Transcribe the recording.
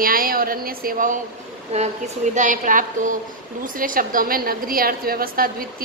न्याय और अन्य सेवाओं की सुविधाएं प्राप्त हो। दूसरे शब्दों में नगरीय अर्थव्यवस्था द्वितीय।